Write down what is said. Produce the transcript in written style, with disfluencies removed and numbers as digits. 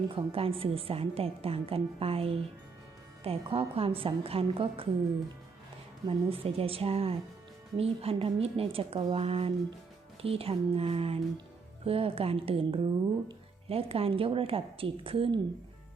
ของการสื่อสารแตกต่างกันไป แต่ข้อความสำคัญก็คือ มนุษยชาติมีพันธมิตรในจักรวาลที่ทำงานเพื่อการตื่นรู้และการยกระดับจิตขึ้น